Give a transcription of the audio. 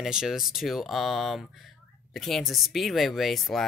Finishes to the Kansas Speedway race.